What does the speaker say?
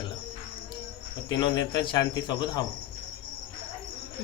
ಮತ್ತು ಇನ್ನೊಂದು ಎಂತ ಶಾಂತಿ ಸೊಬದ ಹಾವು.